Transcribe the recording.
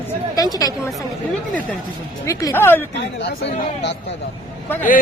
त्यांची काय किंमत सांगितली? विकली त्यांची. विकली. हा, विकली. बघा.